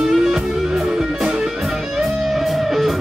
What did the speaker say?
(no speech)